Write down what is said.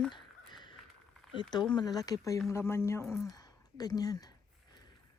Ito, malalaki pa yung laman niya. Oh. Ganyan.